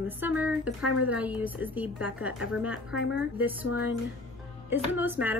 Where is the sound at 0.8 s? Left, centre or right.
Left.